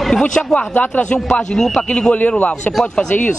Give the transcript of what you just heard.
E vou te aguardar trazer um par de luvas para aquele goleiro lá. Você pode fazer isso?